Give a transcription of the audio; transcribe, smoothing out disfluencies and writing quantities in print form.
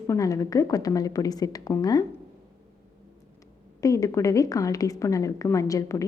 Spoon அளவுக்கு கொத்தமல்லி பொடி சேர்த்துக்கோங்க. இப்போ இது கூடவே 1/4 டீஸ்பூன் அளவுக்கு மஞ்சள் பொடி.